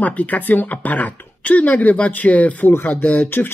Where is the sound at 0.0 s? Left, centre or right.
Left.